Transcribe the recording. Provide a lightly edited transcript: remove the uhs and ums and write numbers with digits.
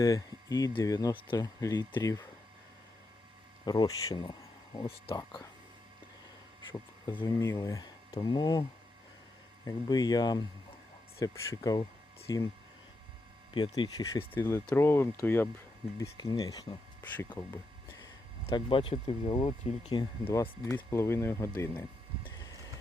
І 90 літрів розчину. Ось так. Щоб ви розуміли. Тому, якби я це пшикав цим 5 чи 6 літровим, то я б безкінечно пшикав би. Так, бачите, взяло тільки 2,5 години.